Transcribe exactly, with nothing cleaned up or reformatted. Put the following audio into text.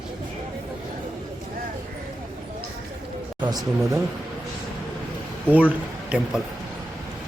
ಆಶ್ರಮದ old temple.